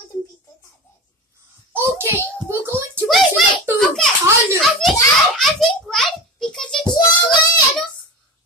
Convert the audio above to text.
Wouldn't be good at it. Okay, we're going to Wait, wait, okay. I think red because it's the first letter.